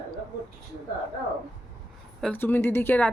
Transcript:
তাহলে তুমি দিদিকে রাতে।